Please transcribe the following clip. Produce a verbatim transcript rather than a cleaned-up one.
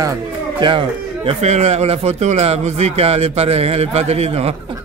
Ciao. E fait la, la photo, la musica, le parrain, le padrino.